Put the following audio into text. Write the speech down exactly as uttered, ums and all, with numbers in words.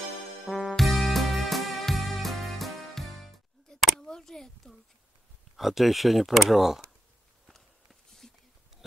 Это тоже я тоже. А ты еще не прожевал.